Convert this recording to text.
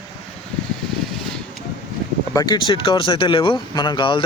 Bucket seat covers అయితే లేవు, మనం కావాలంటే.